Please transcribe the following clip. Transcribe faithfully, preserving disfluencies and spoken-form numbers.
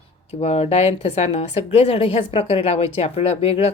किंवा डायन्थस आणा, सगळे झाडं ह्याच प्रकारे लावायचे. आपल्याला वेगळं.